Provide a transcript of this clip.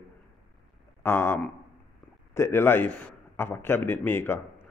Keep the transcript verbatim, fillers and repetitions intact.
um, take the life of a cabinet maker.